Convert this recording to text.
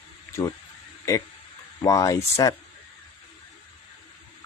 จุด x y z.